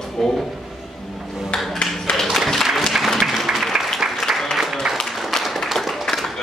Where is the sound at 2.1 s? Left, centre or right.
Left.